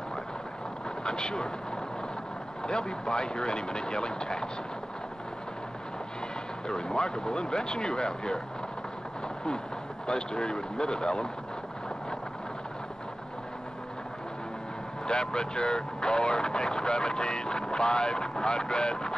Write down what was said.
My friend. I'm sure. They'll be by here any minute yelling taxi. A remarkable invention you have here. Nice to hear you admit it, Alan. Temperature, lower extremities, 500.